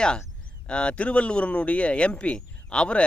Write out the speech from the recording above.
திருவள்ளூரனுடைய MP, அவரை.